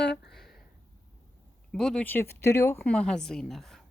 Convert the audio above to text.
Будучи в трьох магазинах.